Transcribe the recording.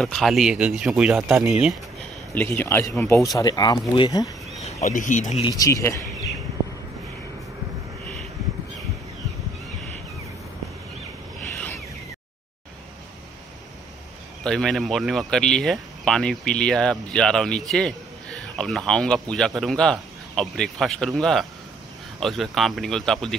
खाली है, इसमें कोई रहता नहीं है, लेकिन इसमें बहुत सारे आम हुए हैं। और देखिए इधर लीची है। तो अभी मैंने मॉर्निंग वॉक कर ली है, पानी भी पी लिया है, अब जा रहा हूँ नीचे। अब नहाऊंगा, पूजा करूँगा और ब्रेकफास्ट करूँगा और उसके बाद काम पे निकलता। आपको।